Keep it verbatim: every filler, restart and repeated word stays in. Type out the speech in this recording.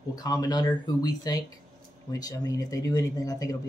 We'll comment under who we think, which, I mean, if they do anything, I think it'll be